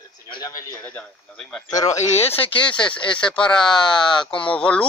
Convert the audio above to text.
El señor ya me liberó, no soy más. Pero, ¿y ese qué es? ¿Ese para como volumen?